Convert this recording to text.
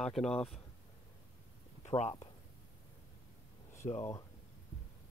Knocking off a prop. So.